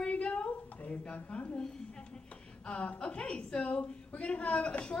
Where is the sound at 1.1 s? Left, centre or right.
Left.